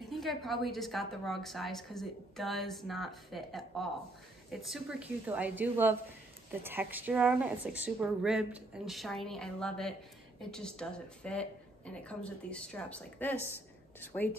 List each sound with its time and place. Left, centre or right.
0.1 s a woman's voice: centre